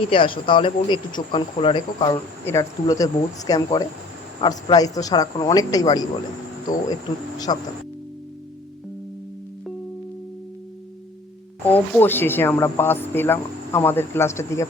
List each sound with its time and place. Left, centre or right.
0.1 s speech: left
7.3 s speech: centre
11.6 s speech: centre